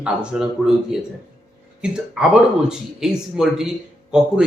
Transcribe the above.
আলোচনা করেও দিয়ে থাকি। কিন্তু আবারও বলছি, এই সিম্বলটি কখনোই